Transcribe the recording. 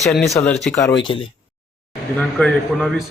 यांनी सदरची कारवाई केली. दिनांक 19.